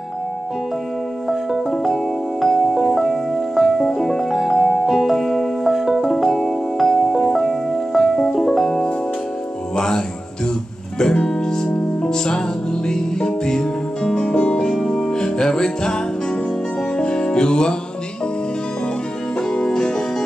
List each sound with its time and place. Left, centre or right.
1.7 s music: centre
4.6 s music: centre
5.7 s music: centre
9.8 s music: centre
14.7 s music: centre
19.5 s music: centre